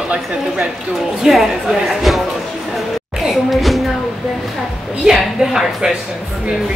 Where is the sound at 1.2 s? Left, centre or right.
Centre.